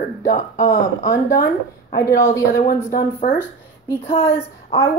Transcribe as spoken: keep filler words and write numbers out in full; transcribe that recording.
Um, undone. I did all the other ones done first because I